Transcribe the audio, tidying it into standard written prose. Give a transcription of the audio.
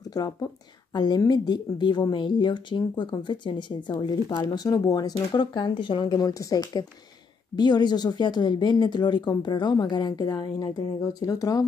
Purtroppo. All'MD Vivo Meglio, 5 confezioni senza olio di palma. Sono buone, sono croccanti, sono anche molto secche. Bio riso soffiato del Bennet lo ricomprerò, magari anche in altri negozi lo trovo.